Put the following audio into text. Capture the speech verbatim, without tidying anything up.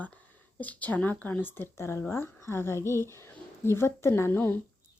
ಎಷ್ಟು ಚೆನ್ನಾಗಿ ಕಾಣಿಸ್ತಿರ್ತಾರಲ್ವ. ಹಾಗಾಗಿ ಇವತ್ತು ನಾನು.